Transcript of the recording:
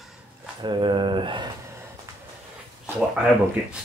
So I will get